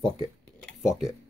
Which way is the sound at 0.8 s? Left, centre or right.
Centre.